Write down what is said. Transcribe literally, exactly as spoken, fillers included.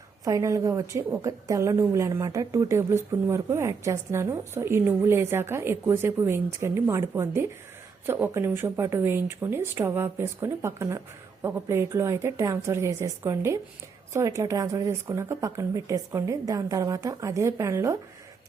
ఫైనల్గా వచ్చి ఒక తెల్ల నువ్వులు అనమాట, two table spoon వరకు యాడ్ చేస్తున్నాను. సో ఈ నువ్వులు వేసాక ఎక్కువసేపు వేయించకండి, మాడిపోద్ది. సో ఒక నిమిషం పాటు వేయించుకొని స్టవ్ ఆపేసుకొని పక్కన ఒక ప్లేట్లో అయితే ట్రాన్స్ఫర్ చేసేసుకోండి. సో ఇట్లా ట్రాన్స్ఫర్ చేసుకున్నాక పక్కన పెట్టేసుకోండి. దాని తర్వాత అదే ప్యాన్లో.